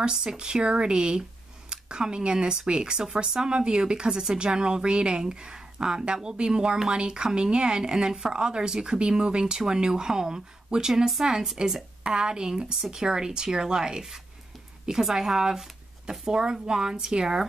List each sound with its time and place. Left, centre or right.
0.0 s speech: centre